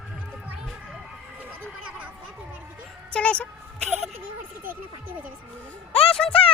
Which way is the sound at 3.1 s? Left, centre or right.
Centre.